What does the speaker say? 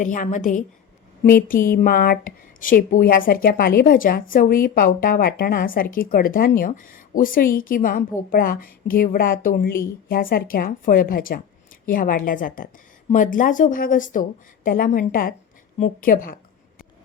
तर ह्यामध्ये मेथी, माठ, शेपू ह्यासारख्या पालेभाज्या, चवळी, पावटा, वाटाणासारखी कडधान्य, उसळी किंवा भोपळा, घेवडा, तोंडली ह्यासारख्या फळभाज्या ह्या वाढल्या जातात. मधला जो भाग असतो त्याला म्हणतात मुख्य भाग.